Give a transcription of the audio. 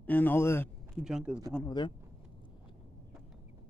And all the junk is gone over there.